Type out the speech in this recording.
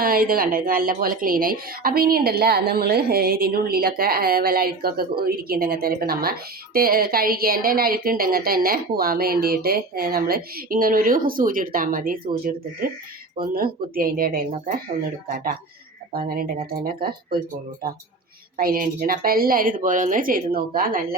ഇത് കണ്ടോ, ഇത് നല്ലപോലെ ക്ലീനായി. അപ്പോൾ ഇനി ഉണ്ടല്ലോ നമ്മൾ ഇതിന്റെ ഉള്ളിലൊക്കെ വല്ല അഴുക്കൊക്കെ ഇരിക്കുന്നുണ്ടെങ്കിൽ തന്നെ, ഇപ്പം നമ്മൾ കഴുകിയതിന്റെ തന്നെ അഴുക്കുണ്ടെങ്കിൽ തന്നെ പോകാൻ വേണ്ടിയിട്ട് നമ്മൾ ഇങ്ങനൊരു സൂചി എടുത്താൽ മതി. സൂചി എടുത്തിട്ട് ഒന്ന് കുത്തി അതിന്റെ ഇടയിൽ നിന്നൊക്കെ ഒന്ന് എടുക്കാം കേട്ടോ. അപ്പോൾ അങ്ങനെ ഉണ്ടെങ്കിൽ തന്നെ ഒക്കെ പോയിക്കോളൂ കേട്ടോ. അപ്പം അതിന് വേണ്ടിയിട്ടാണ്. അപ്പോൾ എല്ലാവരും ഇതുപോലെ ഒന്ന് ചെയ്ത് നോക്കുക. നല്ല.